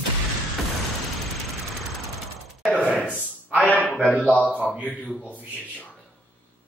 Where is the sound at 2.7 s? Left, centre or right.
Centre.